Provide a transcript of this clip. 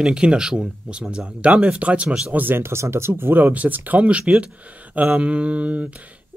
In den Kinderschuhen, muss man sagen. Dame F3 zum Beispiel ist auch ein sehr interessanter Zug, wurde aber bis jetzt kaum gespielt.